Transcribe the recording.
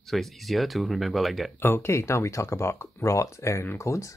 So it's easier to remember like that. Okay, now we talk about rods and cones.